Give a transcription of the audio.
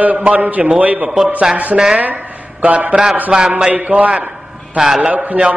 បុណ្យជាមួយពុទ្ធសាសនា គាត់ប្រាប់ស្វាមីគាត់ថា ឥឡូវខ្ញុំ